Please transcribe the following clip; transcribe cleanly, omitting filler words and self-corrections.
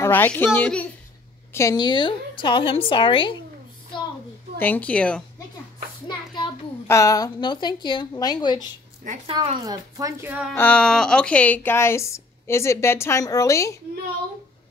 All right, can you tell him sorry? Sorry. Thank you. Smack that booty. No, thank you. Language. Next time I'm gonna punch your Okay, guys. Is it bedtime early? No.